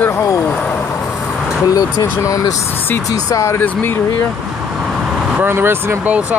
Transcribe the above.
The hole. Put a little tension on this CT side of this meter here. Burn the rest of them bolts off.